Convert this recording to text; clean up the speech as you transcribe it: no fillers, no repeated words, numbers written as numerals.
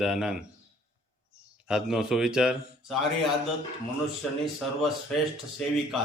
આનંદ. આજનો સુવિચાર. સારી આદત મનુષ્યની સર્વશ્રેષ્ઠ સેવિકા.